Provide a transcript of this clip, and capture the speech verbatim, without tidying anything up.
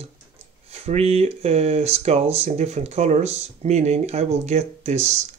Three uh, skulls in different colors, meaning I will get this.